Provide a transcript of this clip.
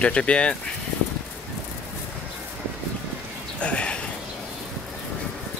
在这边。哎。